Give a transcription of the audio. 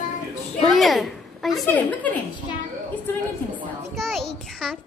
Oh yeah, I see. Look at him. He's doing it himself. We gotta eat.